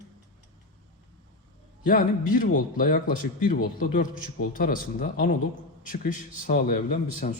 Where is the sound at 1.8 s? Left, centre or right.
Left.